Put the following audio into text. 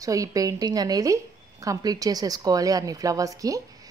So ఈ painting అనేది complete చేసేసుకోవాలి అన్ని ఫ్లవర్స్కి.